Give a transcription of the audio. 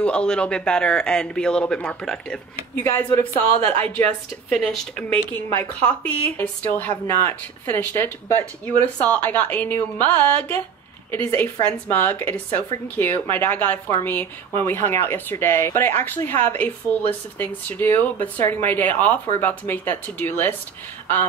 A little bit better and be a little bit more productive. You guys would have saw that I just finished making my coffee. I still have not finished it, but you would have saw I got a new mug. It is a Friends mug. It is so freaking cute. My dad got it for me when we hung out yesterday. But I actually have a full list of things to do, but starting my day off, we're about to make that to-do list.